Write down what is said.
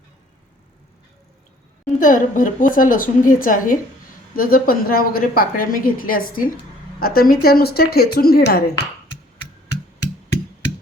नंतर भरपूरसा लसूण घ्यायचा आहे. जवळजवळ 15 वगैरे पाकळ्या मी घेतल्या असतील. आता मी त्या नुसत्या ठेचून घेणार आहे.